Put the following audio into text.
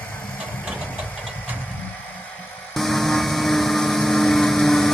(no speech)